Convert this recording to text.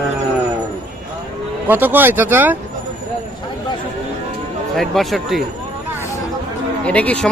কত কয় চাচা? 60-62। এটা কি?